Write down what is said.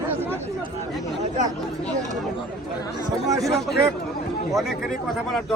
সময় সংক্ষেপ, অনেকেরই কথা বলার।